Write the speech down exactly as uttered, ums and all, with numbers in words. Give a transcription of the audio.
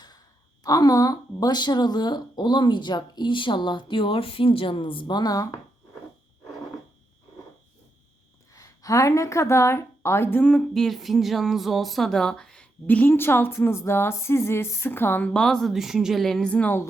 Ama başarılı olamayacak inşallah diyor fincanınız bana. Her ne kadar aydınlık bir fincanınız olsa da bilinçaltınızda sizi sıkan bazı düşüncelerinizin olduğu.